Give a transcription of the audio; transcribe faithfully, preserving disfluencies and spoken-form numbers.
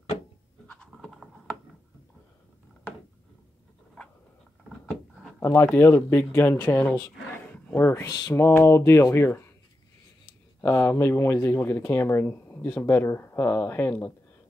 Unlike the other big gun channels, we're a small deal here. Uh, maybe one of these we'll get a camera and do some better uh, handling.